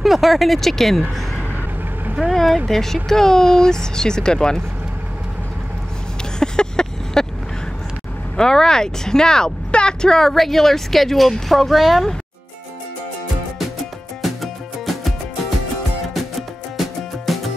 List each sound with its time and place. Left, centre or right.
0.0 s speech: centre
2.3 s speech: centre
6.4 s vehicle: centre
8.4 s speech: centre
14.2 s music: centre
16.2 s music: centre